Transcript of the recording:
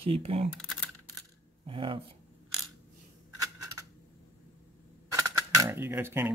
Key pin. I have. All right, you guys can't even.